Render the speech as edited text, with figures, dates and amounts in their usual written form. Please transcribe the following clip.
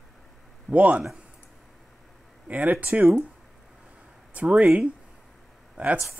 1 and a 2, 3, that's